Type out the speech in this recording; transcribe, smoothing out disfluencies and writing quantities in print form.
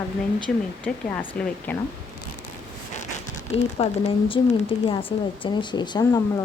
15 minute ഗ്യാസിൽ വെക്കണം. ഈ 15 മിനിറ്റ് ഗ്യാസിൽ വെച്ചതിന് ശേഷം നമ്മൾ